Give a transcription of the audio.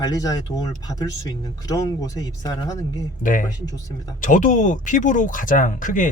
관리자의 도움을 받을 수 있는 그런 곳에 입사를 하는 게 네. 훨씬 좋습니다. 저도 피부로 가장 크게